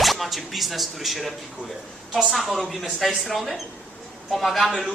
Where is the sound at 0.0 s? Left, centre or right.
Centre.